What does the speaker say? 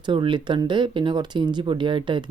ഉള്ളിത്തണ്ട്, പിന്നെ കുറച്ച് ഇഞ്ചി പൊടിയായിട്ട്.